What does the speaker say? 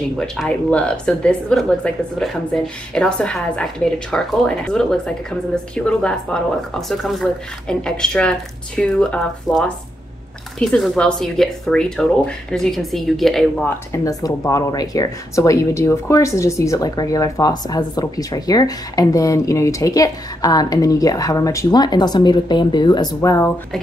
Which I love. So this is what it looks like. This is what it comes in. It also has activated charcoal, and this is what it looks like. It comes in this cute little glass bottle. It also comes with an extra 2 floss pieces as well, so you get 3 total. And as you can see, you get a lot in this little bottle right here. So what you would do, of course, is just use it like regular floss. It has this little piece right here, and then you take it, and then you get however much you want. And it's also made with bamboo as well.